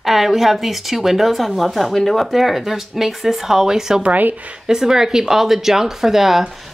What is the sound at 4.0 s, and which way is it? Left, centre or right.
Speech, right.